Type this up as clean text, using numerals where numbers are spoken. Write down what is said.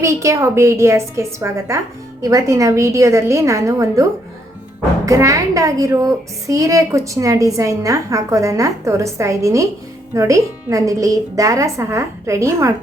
VK hobby ಐಡಿಯಾಸ್ಗೆ ಸ್ವಾಗತ. ಇವತ್ತಿನ ವಿಡಿಯೋದಲ್ಲಿ ನಾನು ಒಂದು ಗ್ರ್ಯಾಂಡ್ ಆಗಿರೋ ಸೀರೆ ಕುಚ್ಚಿನ ಡಿಸೈನ್ನ ಹಾಕೋದನ್ನು ತೋರಿಸ್ತಾ ಇದ್ದೀನಿ. ನೋಡಿ, ನಾನಿಲ್ಲಿ ದಾರ ಸಹ ರೆಡಿ.